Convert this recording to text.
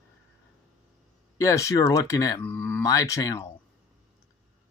Yes, you are looking at my channel.